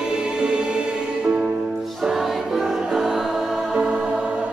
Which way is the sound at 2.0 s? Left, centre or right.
Centre.